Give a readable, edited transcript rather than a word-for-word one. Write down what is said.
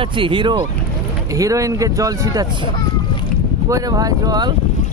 হিরোইনকে জল ছিটাচ্ছি। কই রে ভাই জল?